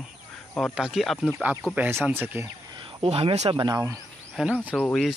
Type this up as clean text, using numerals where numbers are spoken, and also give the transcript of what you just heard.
और ताकि आपको पहचान सके, वो हमेशा बनाओ, है ना। सो ये।